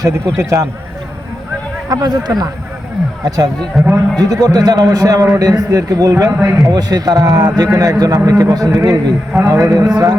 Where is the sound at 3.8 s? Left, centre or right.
Centre.